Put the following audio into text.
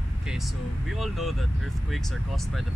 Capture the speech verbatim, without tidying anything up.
Okay, so we all know that earthquakes are caused by the